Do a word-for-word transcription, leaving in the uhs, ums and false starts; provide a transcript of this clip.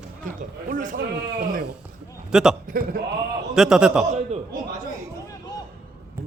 그러니까 원래 사람이 없네요. 됐다. 됐다 됐다. 사이드.